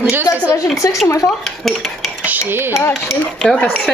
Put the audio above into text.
Quand tu rajoutes du sucre, c'est moins fort? Oui. Shit. Ah, shit. Ah, parce que tu fais